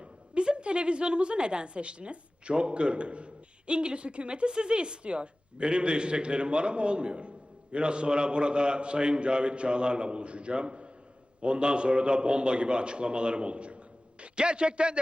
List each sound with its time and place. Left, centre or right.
0.0 s a woman's voice: right